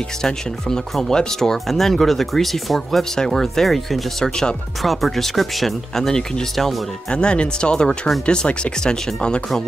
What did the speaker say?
extension from the Chrome Web Store, and then go to the GreasyFork website where there you can just search up proper description, and then you can just download it. And then install the Return Dislikes extension on the Chrome